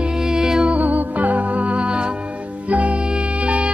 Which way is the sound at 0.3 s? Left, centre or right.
Centre.